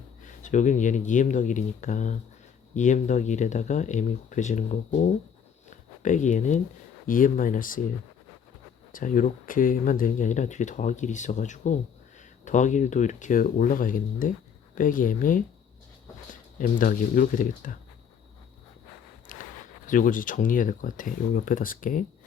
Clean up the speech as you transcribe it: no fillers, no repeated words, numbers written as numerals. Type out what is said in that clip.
그래서 여기는 얘는 2m 더하기 1이니까 2m 더하기 1에다가 m이 곱해지는 거고 빼기 얘는 2m-1. 자, 요렇게만 되는 게 아니라 뒤에 더하기 1이 있어가지고 더하기 1도 이렇게 올라가야겠는데 빼기 m에 m 더하기 1 이렇게 되겠다. 그래서 요걸 이제 정리해야 될 것 같아. 요 옆에다 쓸게.